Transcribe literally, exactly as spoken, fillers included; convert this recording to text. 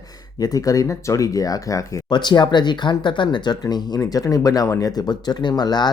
જેથી કરીને ચડી જાય આખે આખી. પછી આપણે જે ખાંડતા હતા ને ચટણી, એની ચટણી બનાવવાની હતી. પછી ચટણીમાં લાલ.